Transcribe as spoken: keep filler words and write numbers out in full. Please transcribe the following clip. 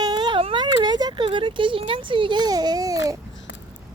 엄마를 왜 자꾸 그렇게 신경 쓰이게 해?